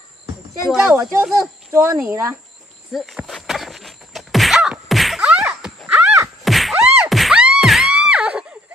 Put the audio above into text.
现在我就是捉你了。是。啊！